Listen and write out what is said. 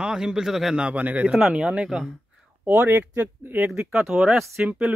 हाँ, सिंपल से तो खैर ना पाने का इतना नहीं आने का। और एक दिक्कत हो रहा है, सिंपल।